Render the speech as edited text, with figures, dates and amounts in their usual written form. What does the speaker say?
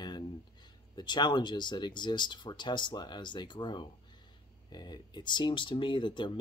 And the challenges that exist for Tesla as they grow. It seems to me that there